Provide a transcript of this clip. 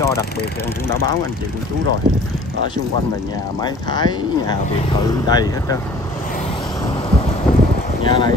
Do đặc biệt thì em cũng đã báo anh chị cô chú rồi. Ở xung quanh là nhà máy Thái, nhà biệt thự đầy hết trơn. Nhà này.